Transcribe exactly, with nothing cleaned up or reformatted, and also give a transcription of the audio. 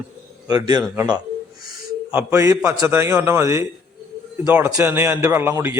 റെഡിയാണ് കണ്ടോ. അപ്പോൾ ഈ പച്ചത്തേങ്ങ പറഞ്ഞാൽ മതി. ഇത് ഉടച്ച് തന്നെ അതിന്റെ വെള്ളം കുടിക്കുക.